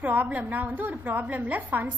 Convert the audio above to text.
Problem, நான் வந்து ஒரு ப்ராப்ளமில் ஃபண்ட்ஸ்.